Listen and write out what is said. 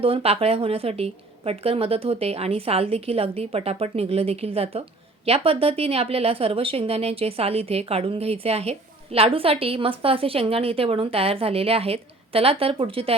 दोन पाकळ्या होण्यासाठी पटकन मदत होते आणि साल देखील अगदी पटापट निघलं देखील जातं. या पद्धतीने आपल्याला सर्व शेंगदाण्यांचे साल इथे काढून घ्यायचे आहेत. लाडूसाठी मस्त असे शेंगदाणे इथे बनवून तयार झालेले आहेत. चला तर पुढची तयारी.